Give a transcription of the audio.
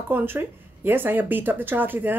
Country. Yes, and you beat up the chocolate in